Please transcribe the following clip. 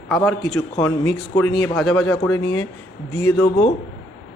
আবার কিছুক্ষণ মিক্স করে নিয়ে ভাজা ভাজা করে নিয়ে দিয়ে দেবো।